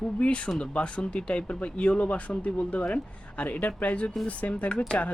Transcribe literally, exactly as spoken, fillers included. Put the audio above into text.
খুবই সুন্দর বাসন্তী টাইপের বা ইয়েলো বাসন্তী বলতে পারেন। আর এটার প্রাইসও কিন্তু সেম থাকবে চার।